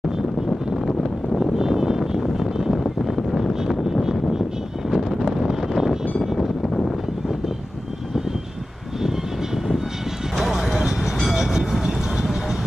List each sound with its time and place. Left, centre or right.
1.4 s a sound: centre
4.9 s vehicle: centre
10.5 s vehicle: centre
11.3 s train: centre
11.8 s vehicle: centre